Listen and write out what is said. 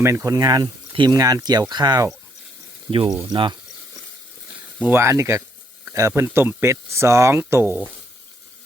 แม่นคนงาน ทีมงานเกี่ยวข้าวอยู่เนาะ มื้อวานนี่ก็เพิ่นต้มเป็ดสองโต